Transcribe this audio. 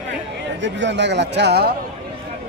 ఎంత చెప్పినా నాకు లచ్చ.